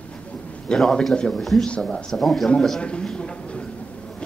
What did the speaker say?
Et alors avec l'affaire Dreyfus, ça va entièrement basculer.